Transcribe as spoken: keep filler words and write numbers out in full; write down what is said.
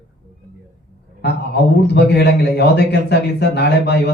ಅವ್ರದ್ ಬಗ್ಗೆ ಹೇಳಂಗಿಲ್ಲ. ಯಾವುದೇ ಕೆಲಸ ಆಗ್ಲಿ ಸರ್, ನಾಳೆ ಬಾ, ಇವತ್ತು.